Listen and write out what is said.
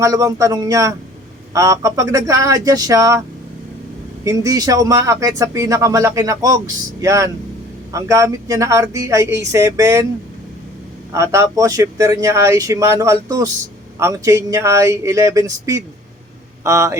Pangalawang tanong niya, kapag nag-a-adjust siya, hindi siya umaakit sa pinakamalaki na cogs. Yan. Ang gamit niya na RD ay A7. Tapos shifter niya ay Shimano Altus. Ang chain niya ay 11 speed.